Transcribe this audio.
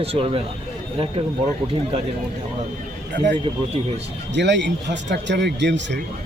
চলবে না। এটা একটা বড় কঠিন কাজের মধ্যে আমরা নিজেকে ব্রতী হয়েছি। জেলায় ইনফ্রাস্ট্রাকচারের গেমসের।